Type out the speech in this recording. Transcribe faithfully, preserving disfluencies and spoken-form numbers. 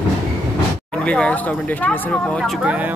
Finally guys तो अपने destination में पहुंच चुके हैं।